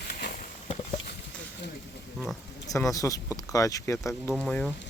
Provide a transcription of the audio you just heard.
Це насос подкачки, я так думаю.